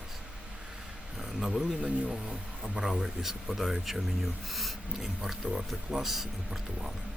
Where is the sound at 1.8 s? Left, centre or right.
Centre.